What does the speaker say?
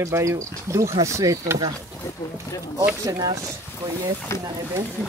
Trebaju Duha Svetoga. Oče naš koji jesi na nebesima.